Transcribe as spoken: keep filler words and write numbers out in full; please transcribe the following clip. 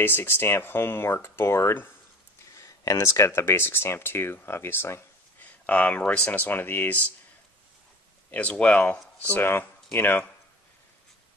Basic Stamp homework board, and this got the basic stamp too, obviously. Um, Roy sent us one of these as well, Cool. So, you know,